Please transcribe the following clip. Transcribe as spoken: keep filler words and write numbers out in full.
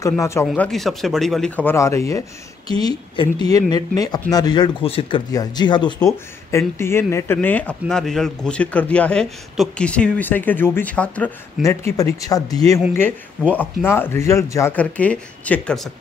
करना चाहूँगा कि सबसे बड़ी वाली खबर आ रही है कि एनटीए नेट ने अपना रिजल्ट घोषित कर दिया है। जी हाँ दोस्तों, एनटीए नेट ने अपना रिजल्ट घोषित कर दिया है। तो किसी भी विषय के जो भी छात्र नेट की परीक्षा दिए होंगे वो अपना रिजल्ट जा कर के चेक कर सकते।